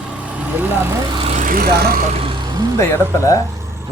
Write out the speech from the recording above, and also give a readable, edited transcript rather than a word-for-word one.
இது எல்லாமே வீடான பகுதி. இந்த இடத்துல.